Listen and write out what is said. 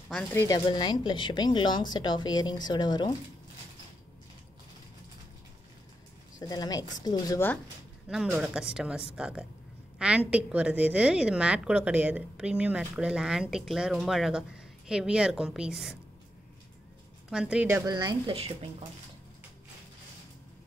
1399 plus shipping. Long set of இயரிங்ஸோடு வரும். So இதெல்லாமே எக்ஸ்க்ளூசிவாக நம்மளோட கஸ்டமர்ஸ்க்காக. ஆன்டிக் வருது இது. இது மேட் கூட கிடையாது, ப்ரீமியம் மேட் கூட இல்லை, ஆன்டிக்கில் ரொம்ப அழகாக ஹெவியாக இருக்கும் piece. 1399 plus shipping cost.